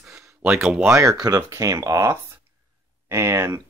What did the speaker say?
Like a wire could have came off and